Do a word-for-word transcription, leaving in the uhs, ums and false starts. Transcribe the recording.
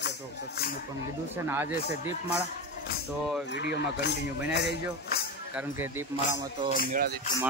તો સત્સંગ પણ લીધું છે ને આજે છે દીપમાળા, તો વિડીયોમાં કન્ટિન્યુ બનાવી રહેજો, કારણ કે દીપમાળામાં તો મેળા જેટલું.